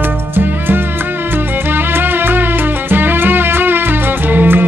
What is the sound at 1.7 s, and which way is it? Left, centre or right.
Music, right.